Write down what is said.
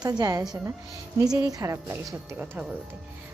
যায় আসে না, নিজেরই খারাপ লাগে সত্যি কথা বলতে।